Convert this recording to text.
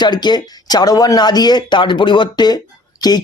স্টারকে 4 over না দিয়ে তার পরিবর্তে কে।